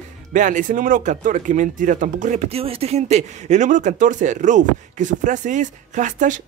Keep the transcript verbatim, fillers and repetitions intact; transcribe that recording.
Vean, es el número catorce, qué mentira, tampoco he repetido este, gente. El número catorce, Roof, que su frase es hashtag.